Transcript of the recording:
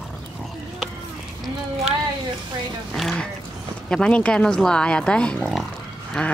Ну, why are you afraid of her? Я маленькая, но злая, да?